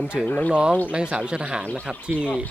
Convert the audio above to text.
ถึงน้องๆนักศึกษาวิชาทหารนะครับที่